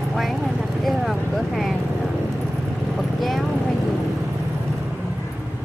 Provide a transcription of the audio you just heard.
Quán này nè, đây là cửa hàng Phật giáo hay gì.